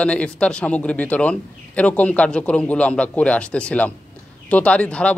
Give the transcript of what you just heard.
ইফতার সামগ্রী বিতরণ, এরকম কার্যক্রমগুলো আমরা করে আসতেছিলাম। তো তারই।